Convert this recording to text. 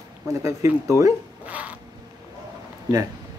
Mới là quay phim tối. Nhỉ.